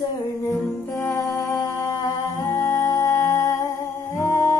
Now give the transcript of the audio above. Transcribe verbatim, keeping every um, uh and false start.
Turning back.